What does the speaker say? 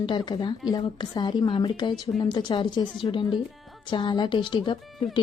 ఉంటారు కదా, ఇలా ఒక్కసారి మామిడికాయ చూర్ణంతో చారు చేసి చూడండి, చాలా టేస్టీగా 15